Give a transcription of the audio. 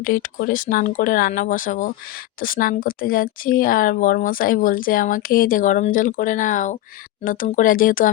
Complete করে স্নান করে রান্না বসাবো। তো স্নান করতে যাচ্ছি আর বরমশাই বলছে আমাকে যে গরম জল করে নাও নতুন করে, যেহেতু।